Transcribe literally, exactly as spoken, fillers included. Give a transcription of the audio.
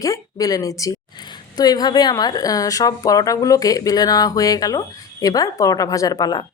বেলে নিচ্ছি। তো এইভাবে আমার সব পরোটাগুলোকে বেলে নেওয়া হয়ে গেল। এবার পরোটা ভাজার পালা।